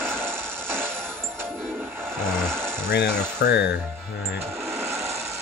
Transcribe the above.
I ran out of prayer. Alright.